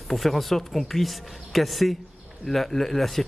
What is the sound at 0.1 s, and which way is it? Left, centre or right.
Speech, centre.